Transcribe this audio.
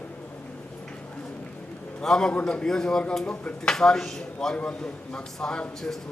రామగుండం నియోజకవర్గంలో ప్రతిసారి వారి వంతు నాకు సహాయం చేస్తూ.